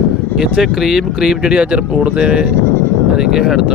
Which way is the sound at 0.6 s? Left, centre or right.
Centre.